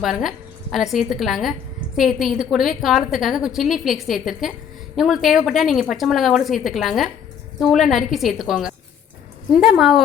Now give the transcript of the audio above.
பாருங்கள், அதில் சேர்த்துக்கலாங்க. சேர்த்து இது கூடவே காரத்துக்காக கொஞ்சம் சில்லி ஃப்ளேக்ஸ் சேர்த்துருக்கேன். உங்களுக்கு தேவைப்பட்டால் நீங்கள் பச்சை மிளகா கூட சேர்த்துக்கலாங்க. தூளை நறுக்கி சேர்த்துக்கோங்க. இந்த மாவை.